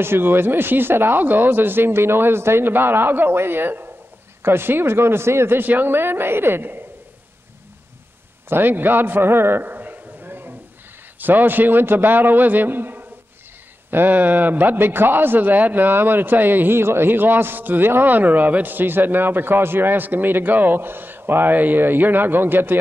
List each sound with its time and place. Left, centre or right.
0.0 s a man's voice: right
5.6 s a man's voice: right
8.5 s a man's voice: right